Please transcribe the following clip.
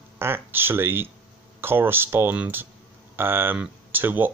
Actually correspond to what